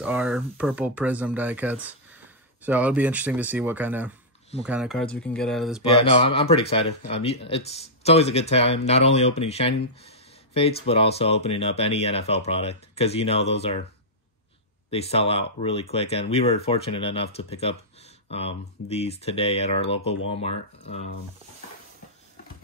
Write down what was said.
Are purple Prizm die cuts. So it'll be interesting to see what kind of cards we can get out of this box. Yeah, no, I'm pretty excited. It's always a good time, not only opening Shining Fates, but also opening up any NFL product, because you know those are, they sell out really quick. And we were fortunate enough to pick up these today at our local Walmart.